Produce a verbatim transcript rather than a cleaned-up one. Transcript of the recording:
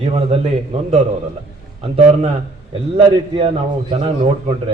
ಜೀವನದಲ್ಲಿ ನೊಂದವರು ಅವರೆಲ್ಲ. ಅಂಥವ್ರನ್ನ ಎಲ್ಲ ರೀತಿಯ ನಾವು ಚೆನ್ನಾಗಿ ನೋಡ್ಕೊಂಡ್ರೆ.